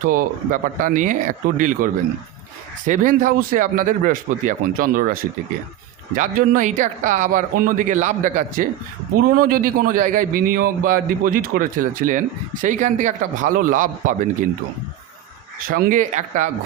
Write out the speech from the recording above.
ব্যাপারটা নিয়ে একটু ডিল করবেন। সেভেন্থ হাউসে আপনাদের বৃহস্পতি এখন চন্দ্র রাশি থেকে, যার জন্য এইটা একটা আবার অন্যদিকে লাভ দেখাচ্ছে। পুরনো যদি কোনো জায়গায় বিনিয়োগ বা ডিপোজিট করেছিলেন, সেইখান থেকে একটা ভালো লাভ পাবেন কিন্তু সঙ্গে একটা।